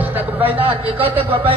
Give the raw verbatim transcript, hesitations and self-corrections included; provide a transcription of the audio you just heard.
Nagbabainaan, ikaw tagbabainaan.